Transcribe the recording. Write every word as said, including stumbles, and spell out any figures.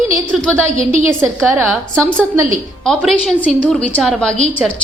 ನೇತೃತ್ವದ ಎನ್ಡಿಎ ಸರ್ಕಾರ ಸಂಸತ್ನಲ್ಲಿ ಆಪರೇಷನ್ ಸಿಂಧೂರ್ ವಿಚಾರವಾಗಿ ಚರ್ಚೆ.